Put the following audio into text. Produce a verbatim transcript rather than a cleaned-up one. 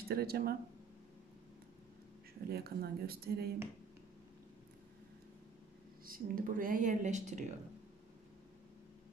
Yapıştırıcımı şöyle yakından göstereyim. Şimdi buraya yerleştiriyorum.